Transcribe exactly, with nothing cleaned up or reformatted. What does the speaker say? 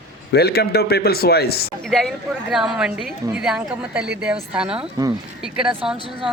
Welcome to People's Voice. ఇది అయినపూర్ గ్రామం అండి. ఇది అంకమ్మ తల్లి దేవస్థానం. ఇక్కడ సంవత్సరం.